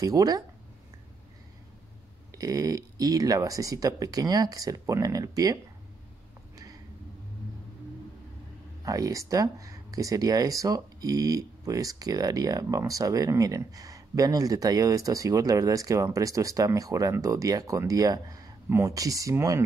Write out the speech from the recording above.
Figura. Y la basecita pequeña que se le pone en el pie. Ahí está, que sería eso. Y pues quedaría, vamos a ver, miren, vean el detallado de estas figuras. La verdad es que Banpresto está mejorando día con día muchísimo en